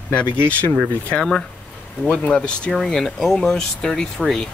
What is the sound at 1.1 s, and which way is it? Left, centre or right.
Speech, left.